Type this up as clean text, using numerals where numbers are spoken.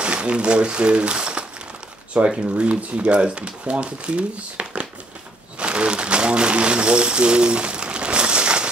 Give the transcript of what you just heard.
The invoices so I can read to you guys the quantities. So there's one of the invoices.